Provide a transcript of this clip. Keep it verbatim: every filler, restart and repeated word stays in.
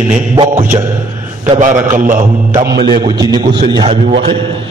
Bokk ca tabaarakallahu, tàmbalee ko ci ni ko Sëriñ Habib waxe.